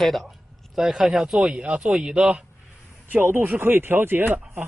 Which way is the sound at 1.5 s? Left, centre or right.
Right.